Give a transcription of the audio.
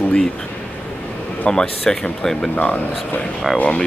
Sleep on my second plane, but not on this plane. All right, well, I'm gonna